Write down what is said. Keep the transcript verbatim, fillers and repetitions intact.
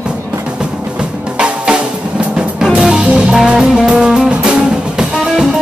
(no speech)